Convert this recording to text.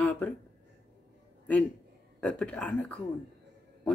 Aber wenn jemand ankommt.